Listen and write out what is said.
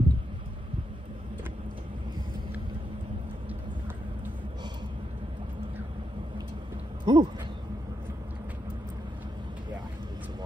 Whew. Yeah, need some water.